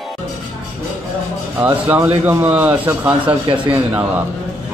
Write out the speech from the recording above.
अस्सलाम वालेकुम अरशद खान साहब, कैसे हैं जनाब आप?